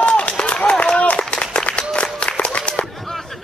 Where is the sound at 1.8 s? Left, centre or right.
Left.